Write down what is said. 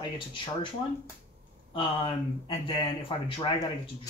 I get to charge one. And then if I have a Dragott, I get to